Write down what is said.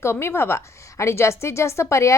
कमी व्हावा आणि जास्तीत जास्त पर्याय.